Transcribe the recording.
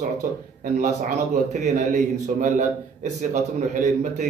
Socoto Laascaanood waa tegaynaa leeyihiin Somaliland, SSC Khaatumona waxay leeyihin ma tegi.